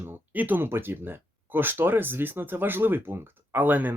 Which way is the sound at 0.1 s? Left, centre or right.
Right.